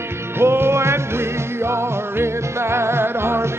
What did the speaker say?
Oh, and we are in that army.